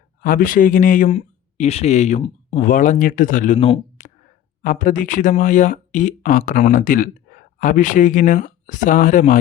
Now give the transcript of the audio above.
അഭിഷേകിനെയും ഇഷയെയും വളഞ്ഞിട്ട് തല്ലുന്നു. അപ്രതീക്ഷിതമായ ഈ ആക്രമണത്തിൽ അഭിഷേകിന് സാരമായ.